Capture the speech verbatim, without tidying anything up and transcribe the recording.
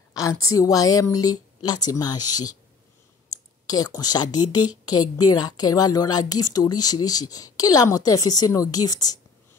Àǹtí wa Emily láti máa ṣe. Kẹ̀kàn ṣàdédé, kẹ gbéra, kẹ wá lọ ra gift oríṣiríṣi. Kí la mọ̀ tẹ́ fi sínú gift?